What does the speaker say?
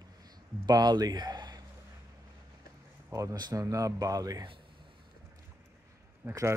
Bali, odnosno na Bali. Na kraju.